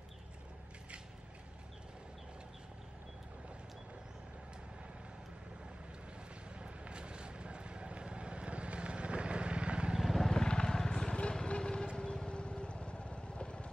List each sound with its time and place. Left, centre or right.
6.6 s vehicle: centre
10.0 s vehicle: centre
10.3 s vehicle: centre